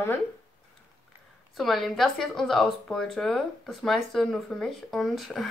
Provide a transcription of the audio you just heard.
So, meine Lieben, das hier ist unsere Ausbeute. Das meiste nur für mich und